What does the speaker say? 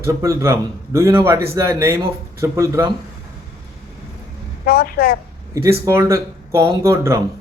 Triple drum. Do you know what is the name of triple drum? No, sir. It is called Congo drum.